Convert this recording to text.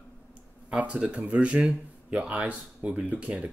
After the conversion, your eyes will be looking at the